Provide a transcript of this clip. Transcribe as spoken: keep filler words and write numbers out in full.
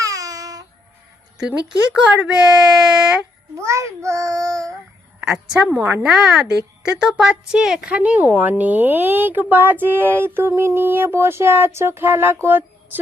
তুমি কি করবে? বলবো। আচ্ছা মনা, দেখতে তো পাচ্ছি এখানে অনেক বাজি তুমি নিয়ে বসে আছো, খেলা করছো।